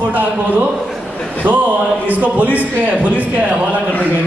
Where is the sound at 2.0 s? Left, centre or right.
Right.